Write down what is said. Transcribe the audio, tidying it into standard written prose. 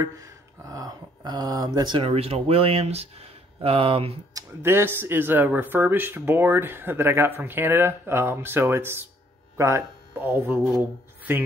That's an original Williams. This is a refurbished board that I got from Canada. So it's got all the little things.